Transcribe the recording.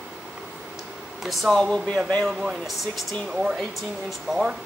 This saw will be available in a 16 or 18 inch bar.